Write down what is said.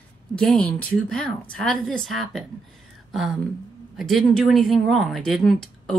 gain 2 pounds? How did this happen? I didn't do anything wrong. I didn't